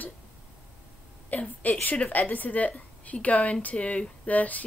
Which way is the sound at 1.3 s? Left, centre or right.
Left.